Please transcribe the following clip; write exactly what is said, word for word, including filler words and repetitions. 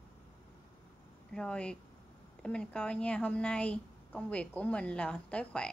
Rồi để mình coi nha, hôm nay công việc của mình là tới khoảng.